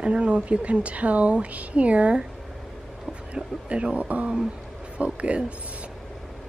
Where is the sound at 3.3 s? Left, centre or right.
Right.